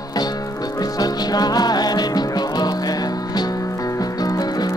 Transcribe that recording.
Could be sunshine in your hair.